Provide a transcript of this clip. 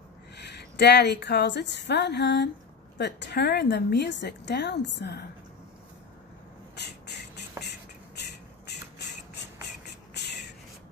Daddy calls, it's fun, hun, but turn the music down some.